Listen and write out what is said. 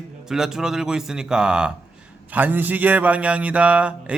둘 다 줄어들고 있으니까 반시계 방향이다.